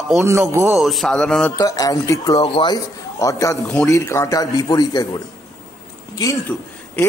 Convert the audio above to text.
অন্য গ্রহ সাধারণত অ্যান্টি ক্লকওয়াইজ, অর্থাৎ ঘড়ির কাঁটার বিপরীতে ঘোরে, কিন্তু।